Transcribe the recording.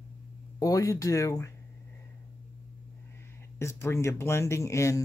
All you do is bring your blending in.